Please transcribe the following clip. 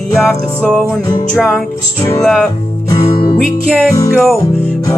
Off the floor when we're drunk, it's true love. We can't go.